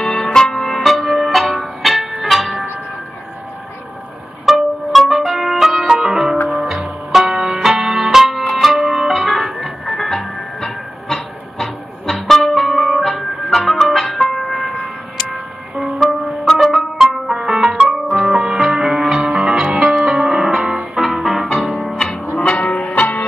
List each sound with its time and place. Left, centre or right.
0.0 s music: centre
0.8 s music: centre
4.5 s music: centre
14.6 s a sound: centre
16.4 s music: centre
19.2 s music: right
19.5 s music: centre
21.0 s music: centre
22.1 s music: left
22.4 s music: left